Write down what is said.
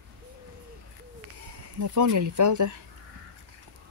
My phone nearly fell there.